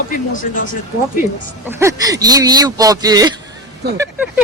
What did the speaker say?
Може, даже Попі? Їв, їв попі.